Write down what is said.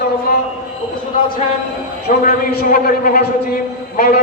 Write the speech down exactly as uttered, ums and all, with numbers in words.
উপস্থিত আছেন সংগ্রামী সহকারী মহাসচিব মাওলানা।